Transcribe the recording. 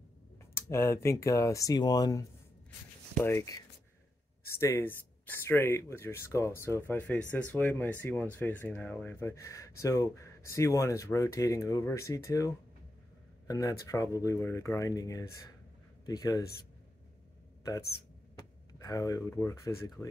I think C1 like stays straight with your skull. So if I face this way, my C1's facing that way. So C1 is rotating over C2, and that's probably where the grinding is, because that's how it would work physically.